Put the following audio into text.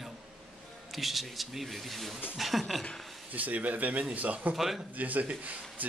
They used to say it to me, really, to be honest. Do you see a bit of him in yourself? Pardon? Do you see?